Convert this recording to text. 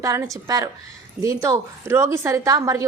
చెప్పారు. దీంతో రోగి సరిత మరియు